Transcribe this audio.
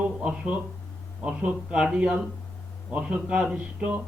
Ashok, Ashok cardial, অশোকারিষ্ট।